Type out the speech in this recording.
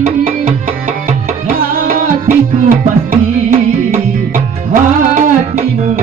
Hatiku pasti hatimu.